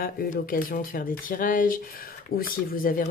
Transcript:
Eu l'occasion de faire des tirages ou si vous avez